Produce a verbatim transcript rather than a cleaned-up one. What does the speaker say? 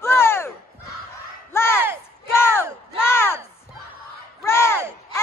Blue! Let's go Mavs! Red!